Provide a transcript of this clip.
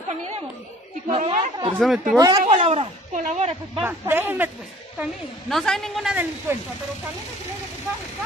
Caminemos. Si colabora, Préstame tu Voy a colaborar. Colabora, pues vamos. Déjenme pues. Camine. No soy ninguna delincuente. Pero camine, si le vamos.